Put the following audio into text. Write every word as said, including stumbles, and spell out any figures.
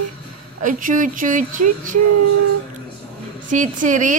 Chu chu chu chu. Si Chiri.